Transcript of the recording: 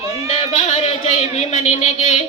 ಮುಂದ ಬಾರ ಜೈ ಭೀಮ ನಿನಗೆ.